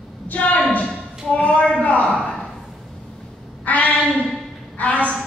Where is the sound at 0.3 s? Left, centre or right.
Left.